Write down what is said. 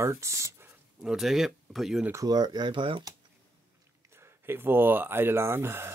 Arts. We'll take it. Put you in the cool art guy pile. Hateful Eidolon.